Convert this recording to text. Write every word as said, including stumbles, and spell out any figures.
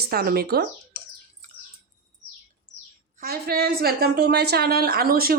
చూపిస్తాను మీకు. Hi friends, welcome to my channel Anu.